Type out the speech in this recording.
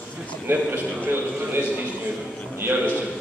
Не приступили, тобто не здійснюють діяльності.